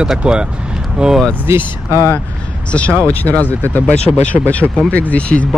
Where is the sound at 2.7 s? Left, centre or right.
Left.